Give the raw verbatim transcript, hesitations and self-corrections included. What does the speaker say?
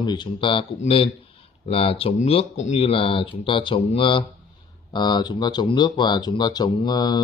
Thì chúng ta cũng nên là chống nước cũng như là chúng ta chống uh, chúng ta chống nước và chúng ta chống uh,